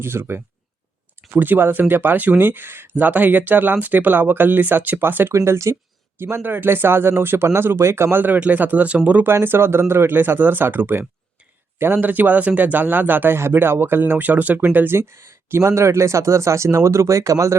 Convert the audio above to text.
25 रुपये. पुढची बाजार समिती आहे पारशिवनी, जात आहे HR लांब स्टेपल, आवक आलेली 765 क्विंटलची. किमान दर भेटले 6950 रुपये, कमाल दर भेटले 7100 रुपये आणि सर्वात दर भेटले 7060 रुपये. त्यानंतरची बाजार समिती आहे जालना, जात आहे हायब्रिड, आवक आलेली 968 क्विंटलची. किमान दर भेटले 7690 रुपये, कमाल दर.